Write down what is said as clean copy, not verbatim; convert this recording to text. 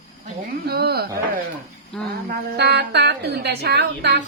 ผม เออ เออ มาเลย ตาตื่นแต่เช้าตา